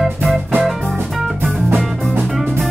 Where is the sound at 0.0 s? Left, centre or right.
Centre.